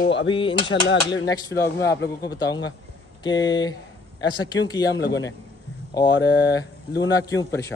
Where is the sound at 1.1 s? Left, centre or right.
Centre.